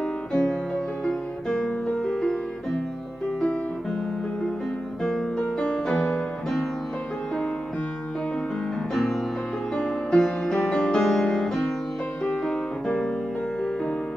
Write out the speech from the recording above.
(no speech)